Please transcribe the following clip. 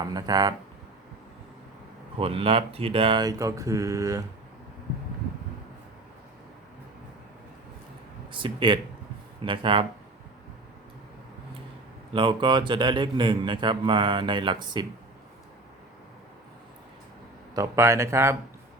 นะครับ ผลลัพธ์ที่ได้ก็คือ 11 นะครับ เราก็จะได้เลข1นะครับมาในหลัก 10 ต่อไปนะครับ